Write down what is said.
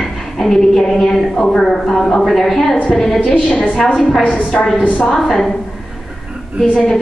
And maybe getting in over their heads. But in addition, as housing prices started to soften, these individuals